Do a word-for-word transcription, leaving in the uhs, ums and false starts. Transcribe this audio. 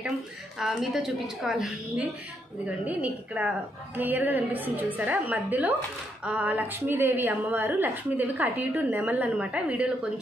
Item మీతో చూపించుకోవాలండి. ఇదిగోండి, నీకు ఇక్కడ క్లియర్గా కనిపిస్తుంది చూసారా, మధ్యలో లక్ష్మీదేవి అమ్మవారు, లక్ష్మీదేవికి అటు ఇటు నెమళ్ళు అనమాట. వీడియోలో కొంచెం.